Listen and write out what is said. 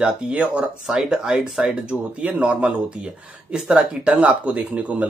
जाती है और साइड आइड साइड जो होती है नॉर्मल होती है। इस तरह की टंग आपको देखने को मिल।